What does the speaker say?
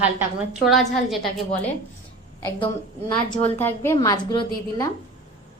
ঝালটা মানে চোড়া ঝাল যেটাকে বলে, একদম না ঝোল থাকবে। মাছগুলো দিয়ে দিলাম।